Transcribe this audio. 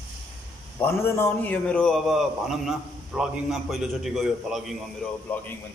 भन्नु त नआउने, यो मेरो अब भनौँ न भ्लगिङमा पहिलोचोटिको यो भ्लगिङ हो मेरो। भ्लगिङ।